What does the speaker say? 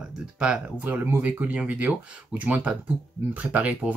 De ne pas ouvrir le mauvais colis en vidéo, ou du moins de pas tout me préparer pour ouvrir.